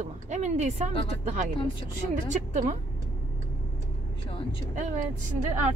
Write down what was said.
Mı? Emin değilsen bir tık daha gidiyorsun. Şimdi çıktı mı? Şu an çıktı. Evet, şimdi artık.